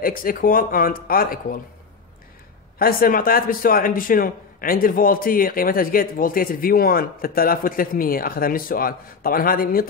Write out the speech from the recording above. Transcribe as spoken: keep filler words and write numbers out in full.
X equal and R equal. هسه المعطيات بالسؤال عندي شنو؟ عندي الفولتيه قيمتها إيش قد؟ فولتيه ال V واحد ثلاثة آلاف وثلاثمية، اخذها من السؤال. طبعا هذه من.